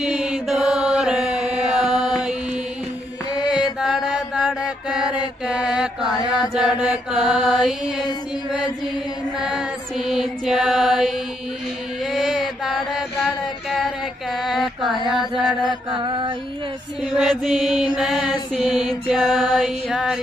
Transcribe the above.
धोरै आई। ये धड़ धड़ करके काया झड़काई, शिव जी ने सिंचाई। ये धड़ धड़ करके काया झड़काई, शिव जी ने सिंचाई।